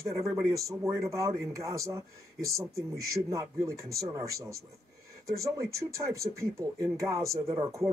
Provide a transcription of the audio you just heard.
That everybody is so worried about in Gaza is something we should not really concern ourselves with. There's only two types of people in Gaza that are quote